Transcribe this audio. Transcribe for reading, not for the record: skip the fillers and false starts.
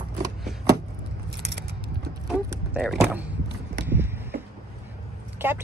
There we go. Captain.